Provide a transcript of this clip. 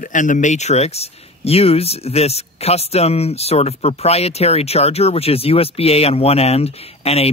And the Matrix use this custom sort of proprietary charger, which is USB-A on one end and a